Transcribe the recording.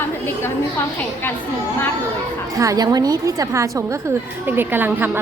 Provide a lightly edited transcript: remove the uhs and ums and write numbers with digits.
เด็กจะมีความแข่งกันสูงมากเลยค่ะ ค่ะ อย่างวันนี้ที่จะพาชมก็คือเด็กๆกำลังทำ